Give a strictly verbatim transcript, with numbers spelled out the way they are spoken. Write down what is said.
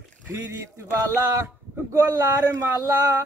ফিরিত বালা গলার মালা।